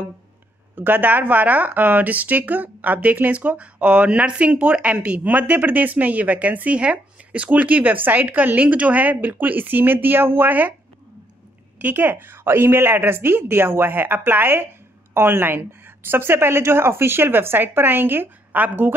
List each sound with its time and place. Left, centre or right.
0.7 s speech: right
11.8 s a woman's voice: right